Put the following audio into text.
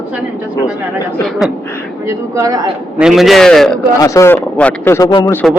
प्रोत्साहन यांच्याचकडनं मिळालं जास्त करून. म्हणजे तू कर. नाही, म्हणजे असं वाटतं सोपं, पण सोपं.